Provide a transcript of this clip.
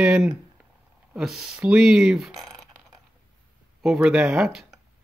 In a sleeve over that.